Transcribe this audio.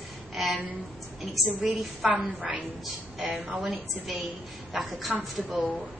And it's a really fun range. I want it to be like a comfortable